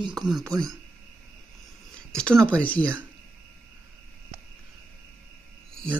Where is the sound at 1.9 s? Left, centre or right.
Centre.